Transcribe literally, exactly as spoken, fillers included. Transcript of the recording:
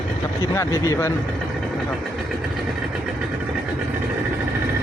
กับทีมงานพี่ๆเพิ่น นะครับ